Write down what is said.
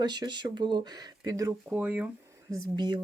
Щось, що було під рукою з білого.